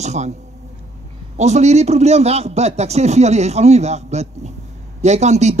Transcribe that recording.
Gaan. Ons wil hierdie probleem wegbid. Ek sê vir julle, jy gaan hom nie wegbid nie. Jy kan die